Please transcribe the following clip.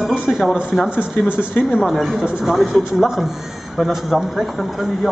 Lustig, aber das Finanzsystem ist systemimmanent. Das ist gar nicht so zum Lachen. Wenn das zusammenbricht, dann können die hier